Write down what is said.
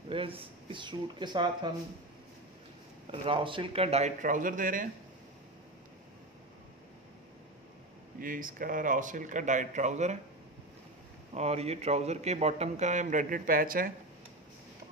इस सूट के साथ हम राव सिल्क का डाइट ट्राउज़र दे रहे हैं। ये इसका राव सिल्क का डाइट ट्राउज़र है और ये ट्राउज़र के बॉटम का एम्ब्रॉयडर्ड पैच है।